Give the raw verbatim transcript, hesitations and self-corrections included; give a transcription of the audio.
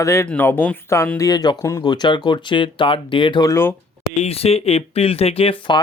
নবম স্থান দিয়ে যখন গোচর করছে, তার ডেট হলো তেইশে এপ্রিল থেকে।